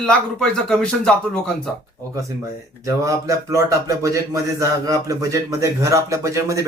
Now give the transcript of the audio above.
लाख रुपयाचं कमिशन जातो लोकांचा. हो कासिम भाई, जेव्हा आपल्या प्लॉट आपल्या बजेटमध्ये, जागा आपल्या बजेटमध्ये, घर आपल्या बजेटमध्ये.